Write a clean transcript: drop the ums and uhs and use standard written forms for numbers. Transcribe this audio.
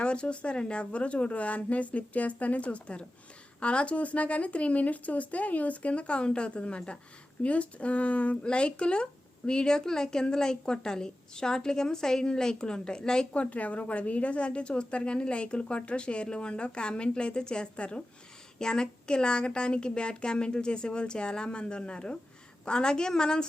ఎవరు చూస్తారండి? ఎవరు చూడరు, వెంటనే స్లిప్ చేస్తానే చూస్తారు. అలా చూసినా కానీ 3 మినిట్స్ చూస్తే వ్యూస్ కింద కౌంట్ అవుతుంది అన్నమాట. వ్యూస్ లైకులు వీడియోకి లైక్ కింద లైక్ కొట్టాలి, షార్ట్లకి ఏమో సైడ్ లైకులు ఉంటాయి. లైక్ కొట్టరు ఎవరు కూడా. వీడియోస్ అంటే చూస్తారు కానీ లైకులు కొట్టరు, షేర్లు ఉండవు, కామెంట్లు అయితే చేస్తారు. వెనక్కి లాగటానికి బ్యాడ్ కామెంట్లు చేసేవాళ్ళు చాలామంది ఉన్నారు. అలాగే మనం.